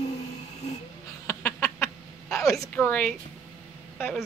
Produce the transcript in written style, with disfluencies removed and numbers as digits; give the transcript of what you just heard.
That was great. That was